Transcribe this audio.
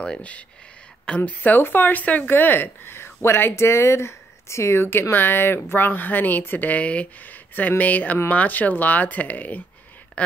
So far, so good. What I did to get my raw honey today is I made a matcha latte.